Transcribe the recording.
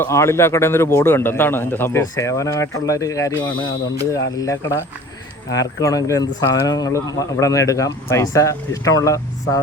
ആളില്ലാ കട എന്നൊരു ബോർഡ് കണ്ട്, എന്താണ് അതിന്റെ സംഭവം? സേവനമായിട്ടുള്ളൊരു കാര്യമാണ്. അതുകൊണ്ട് ആളില്ലാ കട ആർക്ക് വേണമെങ്കിലും എന്ത് സാധനങ്ങളും അവിടെ നിന്ന് എടുക്കാം. പൈസ ഇഷ്ടമുള്ള.